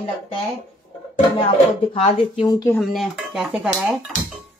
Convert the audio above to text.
लगता है। तो मैं आपको दिखा देती हूँ कि हमने कैसे करा है।